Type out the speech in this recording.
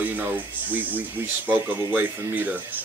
You know, we spoke of a way for me to